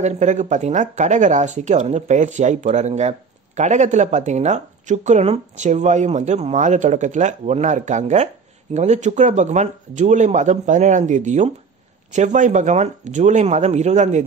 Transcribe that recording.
அதன் பிறகு பார்த்தீங்கன்னா கடக ராசிக்கு அவர் வந்து பயிற்சியாகி போறாருங்க. கடகத்தில் பார்த்தீங்கன்னா சுக்கிரனும் செவ்வாயும் வந்து மாத தொடக்கத்தில் ஒன்றா இருக்காங்க. இங்கே வந்து சுக்கிர பகவான் ஜூலை மாதம் 17ஆம் தேதியும் செவ்வாய் பகவான் ஜூலை மாதம் 20ஆம் தேதி.